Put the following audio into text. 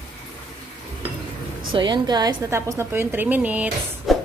So, ayan guys, natapos na po yung 3 minutes.